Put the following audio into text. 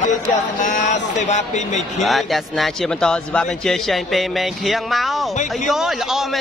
ទស្សនាសេវាពីមេខៀង បាទទស្សនាជាបន្តសេវាបញ្ជាចេញពីមេខៀងមកអាយយល្អមែន។